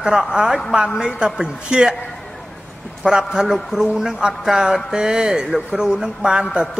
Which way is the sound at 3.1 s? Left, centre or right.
Centre.